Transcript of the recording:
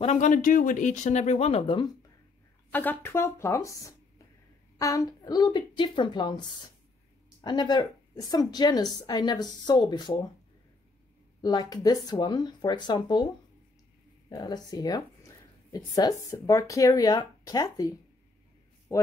What I'm gonna do with each and every one of them, I got 12 plants and a little bit different plants. Some genus I never saw before. Like this one, for example. Let's see here. It says Barkeria Kathy. What